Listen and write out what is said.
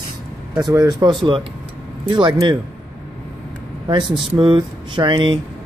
That's the way they're supposed to look. These are like new. Nice and smooth, shiny.